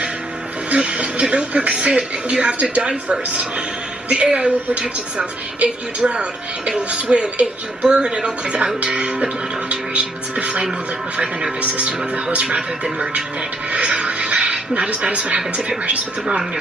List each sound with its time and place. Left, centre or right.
0.7 s music: right
1.3 s a woman's voice: right
11.6 s a woman's voice: right
13.7 s a woman's voice: right